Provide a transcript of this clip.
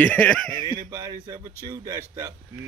And anybody's ever chewed that stuff.